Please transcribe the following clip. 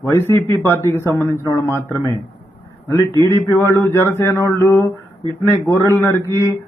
YCP పార్టీకి సంబంధించిన వాళ్ళు మాత్రమే. మళ్ళీ టీడీపీ వాళ్ళు, జనసేన వాళ్ళు ఇట్నే గొర్రెలు నరికి.